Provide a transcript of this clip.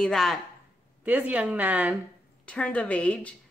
That this young man turned of age.